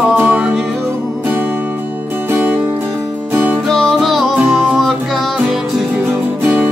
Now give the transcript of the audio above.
Are you? Don't know what got into you.